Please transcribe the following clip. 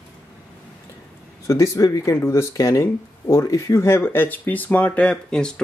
So this way we can do the scanning. Or if you have HP Smart app installed.